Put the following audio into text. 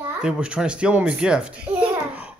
They was trying to steal mommy's gift. Yeah.